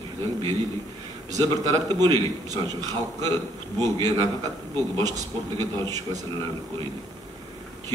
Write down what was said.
Takliflarni beraylik. Biza bir tarafda bo'laylik. Misol uchun, xalqni futbolga, nafaqat futbolga, boshqa sportlarga tortish masalalarini ko'raylik.